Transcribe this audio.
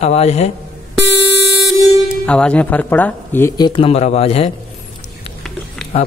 आवाज़ है, आवाज़ में फ़र्क पड़ा, ये एक नंबर आवाज़ है।